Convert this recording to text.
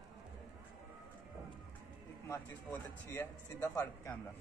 इक माचिस बहुत अच्छी ऐ, सिद्धा फड़ कैमरा।